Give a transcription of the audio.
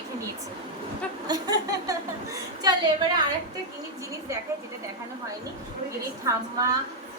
নিয়েছে। চলো এবারে আরেকটা গিনির জিনিস দেখাই যেটা দেখানো হয়নি। গিনির ঠাম্মা।